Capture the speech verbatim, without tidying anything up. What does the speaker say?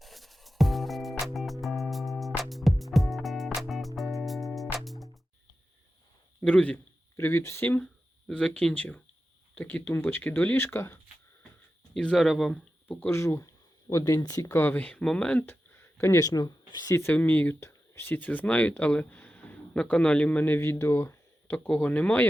Друзі, привіт всім! Закінчив такі тумбочки до ліжка. І зараз вам покажу один цікавий момент. Звісно, всі це вміють, всі це знають, але на каналі в мене відео такого немає.